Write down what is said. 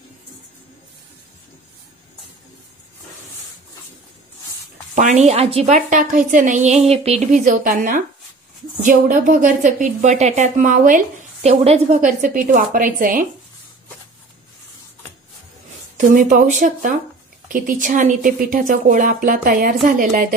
पाणी अजिबात टाकायचं नाहीये हे पीठ भिजवताना. जेवढं भगरचं पीठ बटाट्यात मावेल तेवढंच भगरचं पीठ वापरायचं आहे. तुम्ही पाहू शकता किती छान इथे पिठाचा गोळा आपला तयार झालेला आहे.